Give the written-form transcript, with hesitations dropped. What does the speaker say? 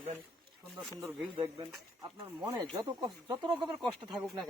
সুন্দর সুন্দর ভিউ দেখবেন, আপনার মনে যত রকমের কষ্ট থাকুক না।